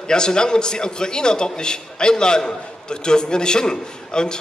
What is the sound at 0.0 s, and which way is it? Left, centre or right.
A man's voice, left.